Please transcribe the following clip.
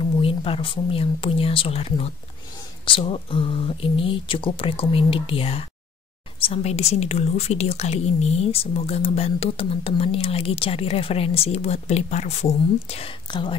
Nemuin parfum yang punya solar note. So ini cukup recommended ya. Sampai di sini dulu video kali ini. Semoga ngebantu teman-teman yang lagi cari referensi buat beli parfum. Kalau